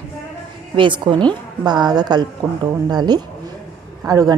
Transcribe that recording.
వేసుకొని బాగా కలుపుకుంటూ ఉండాలి. అడుగు.